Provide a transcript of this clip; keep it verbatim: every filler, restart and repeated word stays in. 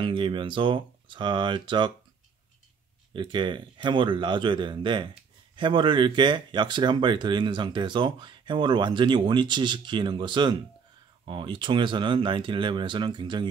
당기면서 살짝 이렇게 해머를 놔줘야 되는데, 해머를 이렇게 약실에 한 발이 들어있는 상태에서 해머를 완전히 원위치 시키는 것은 어, 이 총에서는 나인틴 일레븐에서는 굉장히